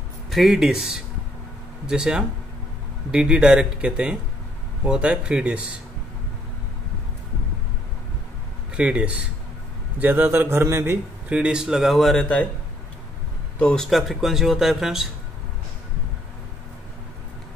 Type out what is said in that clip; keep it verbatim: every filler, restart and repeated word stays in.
Free dish, जिसे हम D D direct कहते हैं, वो होता है free dish. Free dish ज़्यादातर घर में भी फ्री डिश लगा हुआ रहता है, तो उसका फ्रीक्वेंसी होता है फ्रेंड्स।